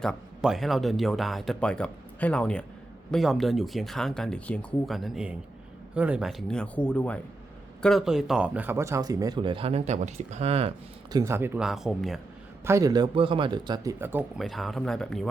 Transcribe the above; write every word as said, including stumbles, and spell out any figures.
กับปล่อยให้เราเดินเดียวดายแต่ปล่อยกับให้เราเนี่ยไม่ยอมเดินอยู่เคียงข้างกันหรือเคียงคู่กันนั่นเอง ก็เลยหมายถึงเนื้อคู่ด้วย ก็เลยตอบนะครับว่าชาวราศีเมถุนเลยท่านตั้งแต่วันที่ สิบห้า ถึง สามสิบ ตุลาคมเนี่ยไพ่ The Lovers เข้ามา The Justice แล้วก็ไม้เท้าทำนายแบบนี้ว่า